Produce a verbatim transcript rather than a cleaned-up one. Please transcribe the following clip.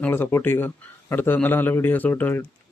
ഞങ്ങളെ സപ്പോർട്ട് ചെയ്യുക. അടുത്ത നല്ല നല്ല വീഡിയോസുമായിട്ട്.